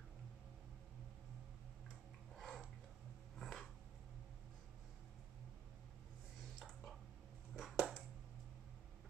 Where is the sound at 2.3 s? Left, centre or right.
Centre.